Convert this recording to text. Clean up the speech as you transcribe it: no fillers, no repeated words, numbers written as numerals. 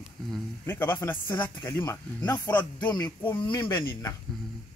Ni kaba fana sera tigɛli ma, n'a fɔra don min ko min bɛ nin na.